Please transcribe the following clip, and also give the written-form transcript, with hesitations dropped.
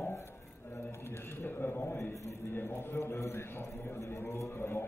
La fille de Chiquette Pavant et qui est également sœur du champion Leo Pavant.